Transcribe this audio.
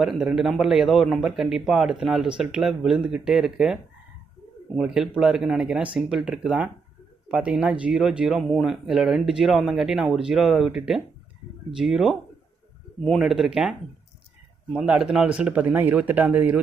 இந்த ரெண்டு நம்பரில் ஏதோ ஒரு நம்பர் கண்டிப்பாக அடுத்த நாள் ரிசல்ட்டில் விழுந்துக்கிட்டே இருக்குது. உங்களுக்கு ஹெல்ப்ஃபுல்லாக இருக்குன்னு நினைக்கிறேன். சிம்பிள் ட்ரிக்கு தான். பார்த்தீங்கன்னா 003, இதில் ரெண்டு ஜீரோ வந்தங்காட்டி நான் ஒரு ஜீரோவை விட்டுட்டு 03 எடுத்திருக்கேன். நம்ம வந்து அடுத்த நாள் ரிசல்ட் பார்த்தீங்கன்னா 28ஆம் தேதி.